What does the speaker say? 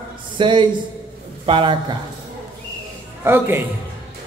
6 para acá. Ok.